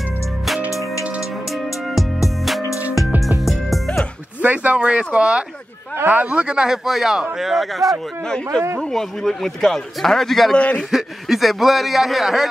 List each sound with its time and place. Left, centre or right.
0.7 s music: left
3.4 s music: centre
4.4 s speech: right
4.7 s speech: centre
6.0 s speech: right
6.4 s speech: centre
6.9 s a man's voice: centre
8.9 s a man's voice: centre